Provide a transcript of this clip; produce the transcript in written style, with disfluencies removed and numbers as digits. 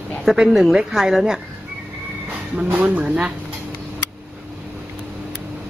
จะเป็นหนึ่งเลขไทยแล้วเนี่ย มันม้วนเหมือนนะ